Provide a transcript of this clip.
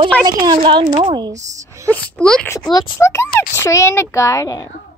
You're making a loud noise. Let's look at the tree in the garden.